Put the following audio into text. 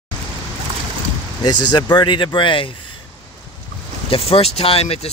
This is a Bertie the Brave. The first time at the